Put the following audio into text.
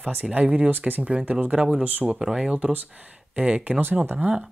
Fácil. Hay vídeos que simplemente los grabo y los subo, pero hay otros que no se nota nada.